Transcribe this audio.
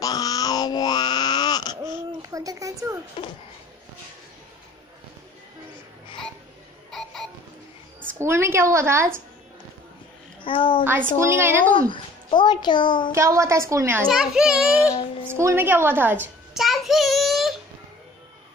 School में क्या हुआ था आज? आज स्कूल नहीं गए ना तुम? क्या हुआ था स्कूल में आज? स्कूल में क्या हुआ था आज?